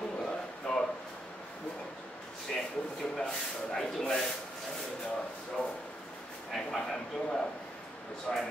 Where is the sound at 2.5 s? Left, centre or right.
Centre.